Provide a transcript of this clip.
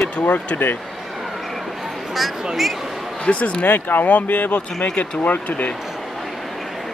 To work today. This is Nick. I won't be able to make it to work today.